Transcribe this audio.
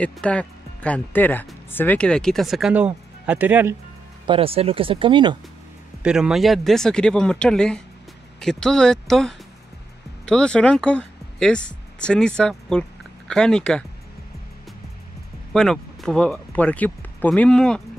Esta cantera. Se ve que de aquí están sacando material para hacer lo que es el camino. Pero más allá de eso quería mostrarles que todo esto, todo eso blanco es ceniza volcánica. Bueno, por aquí, por mismo.